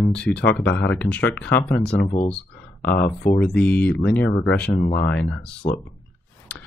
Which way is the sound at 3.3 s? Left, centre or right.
Centre.